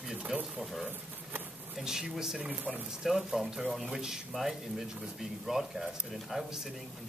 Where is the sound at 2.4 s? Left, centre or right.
Right.